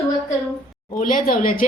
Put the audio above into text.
सुरुवात करू. ओल्या जवल्याचे.